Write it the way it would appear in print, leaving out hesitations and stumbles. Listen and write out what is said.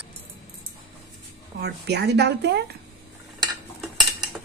और प्याज डालते हैं।